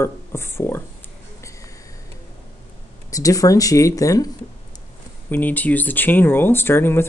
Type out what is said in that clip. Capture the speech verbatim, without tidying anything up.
Of four. To differentiate then, we need to use the chain rule, starting with